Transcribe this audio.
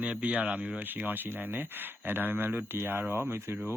နည်းပေးရတာမျိုးတော့ရှိကောင်းရှိနိုင်တယ်။ဒါပေမဲ့လို့ဒီကတော့မိတ်ဆွေတို့။